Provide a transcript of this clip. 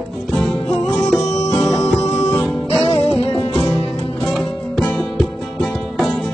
Ooh, yeah.